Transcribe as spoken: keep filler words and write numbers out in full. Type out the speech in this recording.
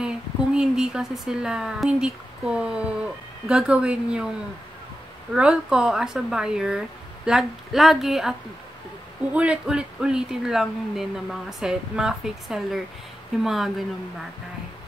Kung hindi kasi sila, kung hindi ko gagawin yung role ko as a buyer, lag, lagi at uulit-ulit-ulitin lang din ng mga, sell, mga fake seller yung mga ganong bagay.